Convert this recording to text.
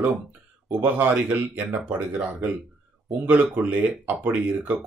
உபகாரிகள் எண்ணப்படுகிறார்கள். உங்களுக்குள்ளே அப்படி இருக்க.